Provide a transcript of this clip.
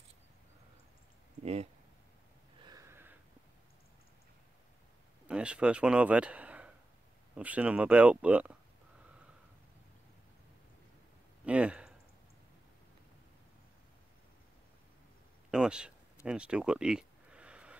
Yeah. That's the first one I've had. I've seen them about, but yeah. Nice. And still got the